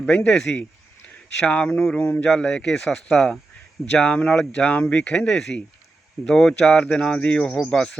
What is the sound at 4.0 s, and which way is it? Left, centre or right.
Speech, centre.